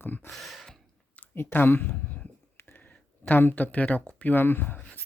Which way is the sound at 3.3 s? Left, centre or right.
Left.